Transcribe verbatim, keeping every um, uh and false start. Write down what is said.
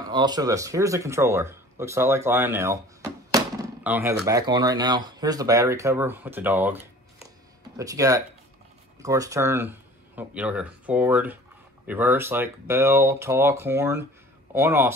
I'll show this. Here's the controller. Looks a lot like Lionel. I don't have the back on right now. Here's the battery cover with the dog. But you got, of course, turn, oh, get over here, forward, reverse, like bell, talk, horn, on, off.